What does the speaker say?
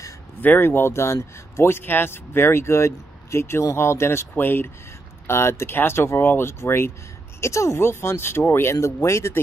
Very well done. Voice cast, very good. Jake Gyllenhaal, Dennis Quaid. The cast overall is great. It's a real fun story, and the way that they